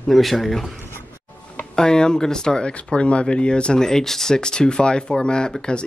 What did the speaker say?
Let me show you. I am going to start exporting my videos in the H.625 format because